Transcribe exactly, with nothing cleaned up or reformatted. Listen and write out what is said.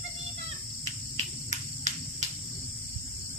(no speech)